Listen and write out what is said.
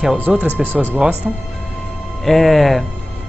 As outras pessoas gostam.